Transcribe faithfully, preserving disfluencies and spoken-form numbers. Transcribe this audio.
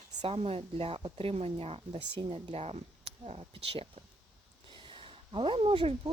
Саме для отримання насіння для підщепи. Але можуть бути.